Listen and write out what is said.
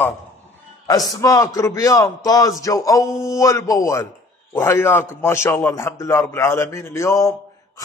اسماك ربيان طازجه وأول بأول، وحياكم ما شاء الله الحمد لله رب العالمين. اليوم.